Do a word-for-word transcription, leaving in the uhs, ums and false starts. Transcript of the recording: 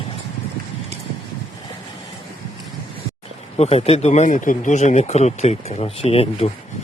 Слухай, ти до мене тут дуже не крути, коротше, я йду.